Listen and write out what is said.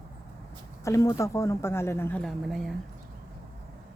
Kalimutan ko anong pangalan ng halaman na yan.